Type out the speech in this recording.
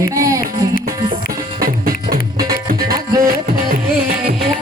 Amen.